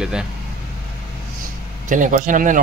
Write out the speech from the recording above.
लेते हैं। चलें, क्वेश्चन हमने।